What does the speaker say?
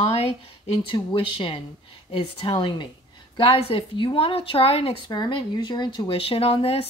My intuition is telling me. Guys, if you want to try an experiment, use your intuition on this.